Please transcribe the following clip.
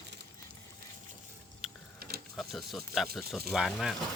ครับสดๆตับสดๆหวานมาก